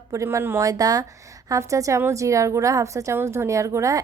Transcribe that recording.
পরিমাণ ময়দা, হাফ চা চামচ জিরার গুঁড়া, হাফ চা চামচ ধনিয়ার গুঁড়া।